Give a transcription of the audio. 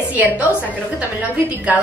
Es cierto, o sea, creo que también lo han criticado.